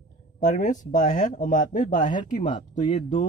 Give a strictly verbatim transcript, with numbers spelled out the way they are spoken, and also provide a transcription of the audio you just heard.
पर मीन्स बाहर और माप मीन्स बाहर की माप। तो ये दो।